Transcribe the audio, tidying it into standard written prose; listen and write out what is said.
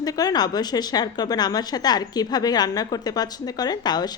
করেন অবশ্যই শেয়ার করবেন আমার সাথে, আর কিভাবে রান্না করতে পছন্দ করেন তাও।